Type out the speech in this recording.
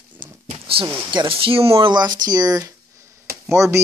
So we got a few more left here. More B.